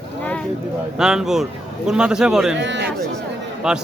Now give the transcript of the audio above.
নারায়ণপুর। কোন মাদ্রাসায় পড়েন?